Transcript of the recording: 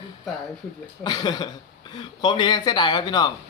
ตายผู้เดียว ผมนี่ยังเสียดายครับพี่น้อง